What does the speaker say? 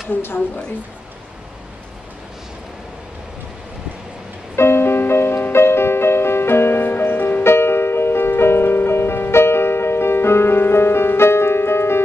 Sounds boring.